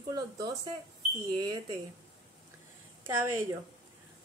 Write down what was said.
12, 7. Cabello.